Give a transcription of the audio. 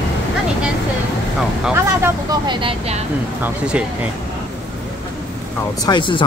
那你先吃。好，好。啊，辣椒不够可以再加。嗯，好，谢谢。哎，好，菜市场。